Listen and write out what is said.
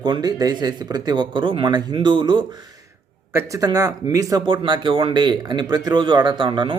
దయచేసి ప్రతి ఒక్కరూ మన హిందువులు ఖచ్చితంగా మీ సపోర్ట్ నాకు ఇవ్వండి అని ప్రతిరోజు అడుగుతా ఉన్నాను.